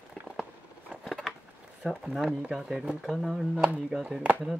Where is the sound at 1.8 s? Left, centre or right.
Centre.